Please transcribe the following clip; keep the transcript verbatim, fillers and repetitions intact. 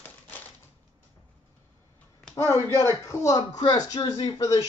All right, we've got a Club Crest jersey for the